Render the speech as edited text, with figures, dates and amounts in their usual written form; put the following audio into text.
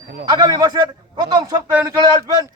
আগামী মাসের প্রথম সপ্তাহে উনি চলে আসবেন।